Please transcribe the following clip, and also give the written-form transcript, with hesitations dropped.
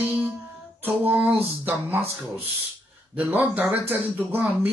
Towards Damascus, the Lord directed him to go and meet.